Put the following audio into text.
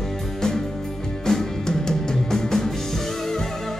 (no speech)